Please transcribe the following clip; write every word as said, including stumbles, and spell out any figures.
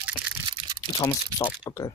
Thomas, stop. Okay.